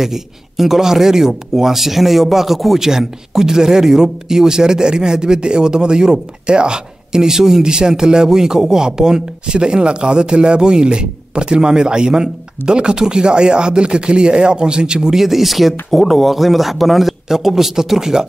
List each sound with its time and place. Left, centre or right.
0.0 s speech: centre